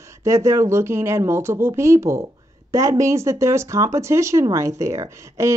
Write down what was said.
That they're looking at multiple people. That means that there's competition right there.